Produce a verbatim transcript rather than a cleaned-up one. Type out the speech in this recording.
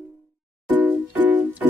(no speech)